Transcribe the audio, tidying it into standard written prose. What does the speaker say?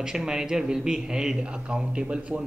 Manager will be held accountable for.